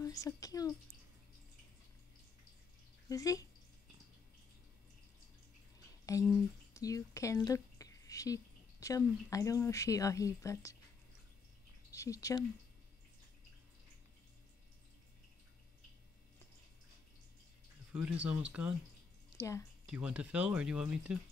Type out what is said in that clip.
So cute. You see? And you can look, she jump. I don't know she or he, but she jump. The food is almost gone. Yeah. Do you want to fill or do you want me to?